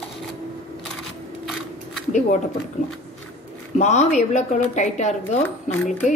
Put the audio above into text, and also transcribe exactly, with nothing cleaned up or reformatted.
இப்படி ஓட்டை போட்டுக்கணும். மாவு எவ்வளோக்கு எவ்வளோ டைட்டாக இருக்குதோ நம்மளுக்கு.